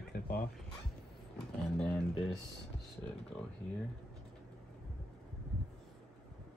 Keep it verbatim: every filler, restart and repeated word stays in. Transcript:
Clip off, and then this should go here.